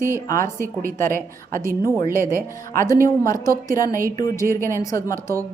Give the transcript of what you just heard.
ಆರಿಸಿ ಕುಡಿತಾರೆ, ಅದಿನ್ನೂ ಒಳ್ಳೆಯದೇ. ಅದು ನೀವು ಮರ್ತೋಗ್ತೀರಾ, ನೈಟು ಜೀರಿಗೆ ನೆನೆಸೋದು.